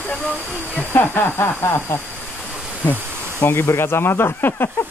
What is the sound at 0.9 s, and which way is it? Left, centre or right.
Speech, left.